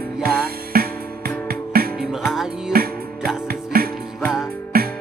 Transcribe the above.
Ja, im Radio, das ist wirklich wahr.